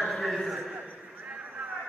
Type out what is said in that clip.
Ельцин.